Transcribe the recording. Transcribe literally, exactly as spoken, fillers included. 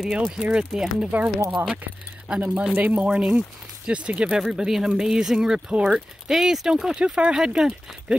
Video here at the end of our walk on a Monday morning, just to give everybody an amazing report. Days, don't go too far ahead, good. Good.